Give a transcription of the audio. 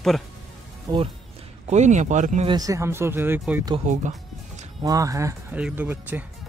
पर और कोई नहीं है पार्क में। वैसे हम सोच रहे थे कोई तो होगा, वहाँ है एक दो बच्चे।